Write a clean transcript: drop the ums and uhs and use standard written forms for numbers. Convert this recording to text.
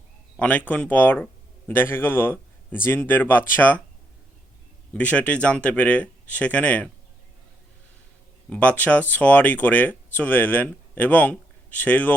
অনেকক্ষণ পর দেখা গেল জিনদের বাদশাহ বিষয়টি জানতে পেরে সেখানে বাদশাহ সওয়ারি করে চলে এলেন এবং সেই লোক।